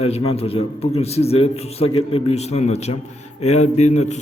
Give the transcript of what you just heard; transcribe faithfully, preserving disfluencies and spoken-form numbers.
Ercüment Hoca. Bugün sizlere tutsak etme büyüsünü anlatacağım. Eğer birine